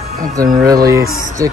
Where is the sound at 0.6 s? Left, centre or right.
Centre.